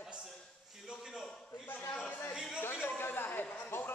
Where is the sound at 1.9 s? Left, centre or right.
Left.